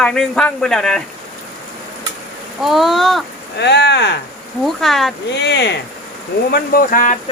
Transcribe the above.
างหนึ่งพังไปแล้วนะ โอ้ เออ หูขาด นี่หูมันโบขาด